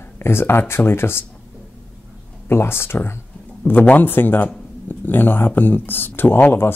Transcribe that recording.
is actually just bluster. The one thing that happens to all of us.